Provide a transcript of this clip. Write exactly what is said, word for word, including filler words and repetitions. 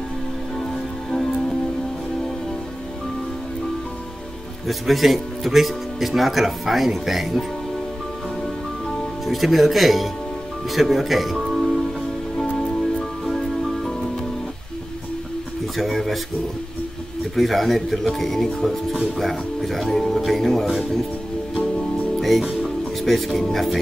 Because the police ain't, the police is not gonna find anything. So we should be okay. We should be okay. Police arrive at school. The police are unable to locate any corpse on school ground. Police are unable to locate any more weapons. They, it's basically nothing.